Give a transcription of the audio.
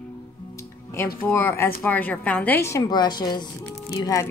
And for as far as your foundation brushes, you have